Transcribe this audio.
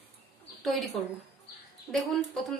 তৈরি করব। দেখুন, প্রথম।